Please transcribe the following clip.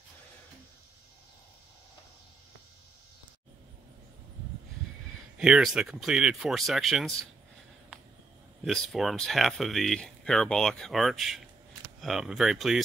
Here's the completed four sections. This forms half of the parabolic arch. I'm very pleased.